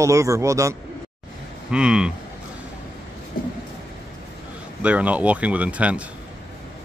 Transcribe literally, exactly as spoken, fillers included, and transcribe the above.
All over. Well done. Hmm. They are not walking with intent.